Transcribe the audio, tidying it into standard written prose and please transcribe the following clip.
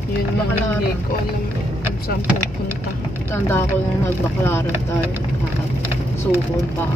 Yun yung hindi ko alam kung saan pupunta. Tanda ko nung nagbaklaran tayo. Kakasukon pa.